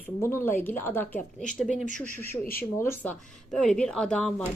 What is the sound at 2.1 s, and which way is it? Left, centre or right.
Speech, centre.